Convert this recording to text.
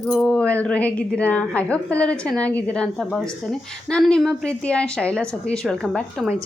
ಎಲ್ಲರೂ ಹೇಗಿದ್ದೀರಾ? I hope ಎಲ್ಲರೂ ಚೆನ್ನಾಗಿದ್ದೀರಾ ಅಂತ ಭಾವಿಸ್ತೇನೆ. ನಾನು ನಿಮ್ಮ ಪ್ರೀತಿಯ Shaila Satish. Welcome back to my.